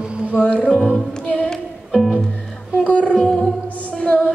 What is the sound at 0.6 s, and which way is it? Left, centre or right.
Music, left.